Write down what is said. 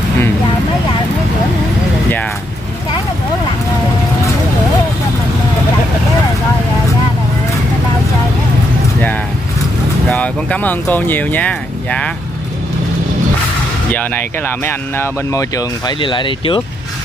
Ừ. Giờ mấy giờ mới rửa nữa. Dạ. Sáng nó rửa lần rồi nó rửa cho mình sạch cái rồi ra là nó lau chơi nữa. Dạ. Rồi con cảm ơn cô nhiều nha. Dạ. Giờ này cái là mấy anh bên môi trường phải đi lại đây trước.